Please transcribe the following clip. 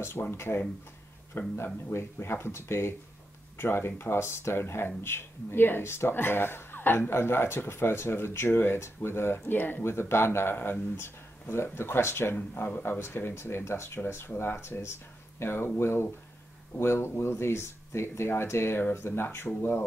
One came from, we happened to be driving past Stonehenge. We stopped there, and I took a photo of a druid with a banner, and the question I was giving to the industrialist for that is, you know, will the idea of the natural world